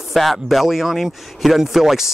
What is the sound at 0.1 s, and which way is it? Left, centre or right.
Speech, centre.